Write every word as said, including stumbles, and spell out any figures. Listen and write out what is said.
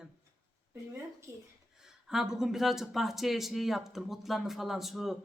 Bilmiyorum ki. Ha bugün birazcık bahçeye şey yaptım. Otlarını falan şu.